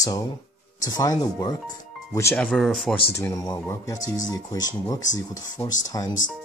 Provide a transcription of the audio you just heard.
So to find the work, whichever force is doing the more work, we have to use the equation work is equal to force times